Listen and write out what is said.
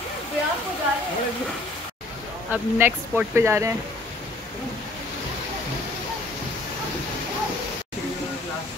अब next spot पे जा रहे हैं।